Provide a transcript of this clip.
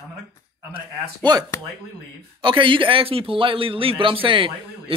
I'm going to ask you to politely leave. Okay, you can ask me politely to leave, but I'm saying